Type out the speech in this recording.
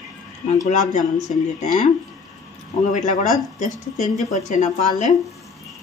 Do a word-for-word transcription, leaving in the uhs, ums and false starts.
நான் குலாப் ஜாமுன் செஞ்சுட்டேன். உங்கள் வீட்டில் கூட ஜஸ்ட்டு தெரிஞ்சு போச்சுன்னா பால்.